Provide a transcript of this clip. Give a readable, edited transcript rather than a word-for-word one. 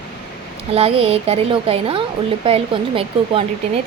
అలాగే ఏ కర్రీలోకైనా ఉల్లిపాయలు కొంచెం ఎక్కువ క్వాంటిటీనే.